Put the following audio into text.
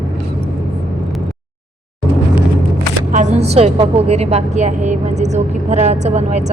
अजून स्वयंपाक वगैरे बाकी आहे, म्हणजे जो की फराळाचं बनवायचा.